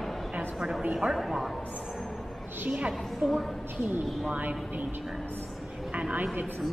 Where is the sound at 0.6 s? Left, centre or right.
Centre.